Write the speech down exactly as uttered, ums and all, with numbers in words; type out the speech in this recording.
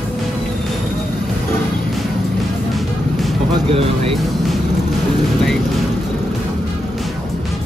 बहुत गर्म है भाई। नाइस।